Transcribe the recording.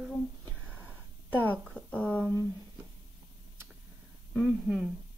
Так, угу.